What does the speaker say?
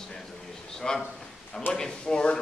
Stands on the issue. So I'm looking forward.